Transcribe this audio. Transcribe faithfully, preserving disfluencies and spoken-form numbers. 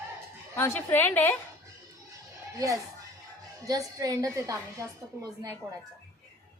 मावशी फ्रेंड आहे. Yes, just फ्रेंडच आहेत आम्ही, जास्त क्लोज नाही कोणाच्या.